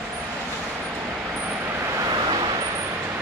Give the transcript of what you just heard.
(no speech)